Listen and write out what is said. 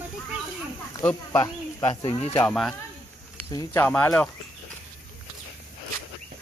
อึ๊บไปไปสิ่งที่เจ้ามา สิ่งที่เจ้ามาเร็ว。